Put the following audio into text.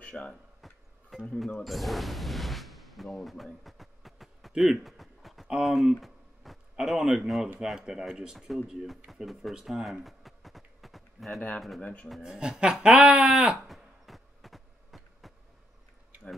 Shot. I don't even know what that is. I'm going with my... Dude, I don't want to ignore the fact that I just killed you for the first time. It had to happen eventually, right? Ha ha! I